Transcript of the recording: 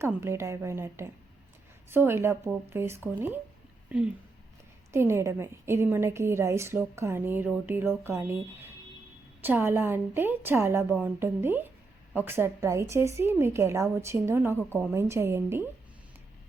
Complete అయిపోయినట్టే. So ఇలా పోపు వేసుకొని తినేయడమే. ఇది మనకి రైస్లో కానీ రోటీలో కానీ చాలా అంటే చాలా బాగుంటుంది. ఒకసారి ట్రై చేసి మీకు ఎలా వచ్చిందో నాకు కామెంట్ చేయండి.